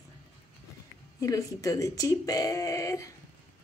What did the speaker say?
El ojito de Chipper.